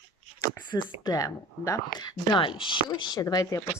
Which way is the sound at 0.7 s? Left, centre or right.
Left.